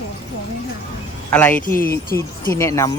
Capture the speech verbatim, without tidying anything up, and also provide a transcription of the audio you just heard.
อะไรที่ที่ที่แนะนำ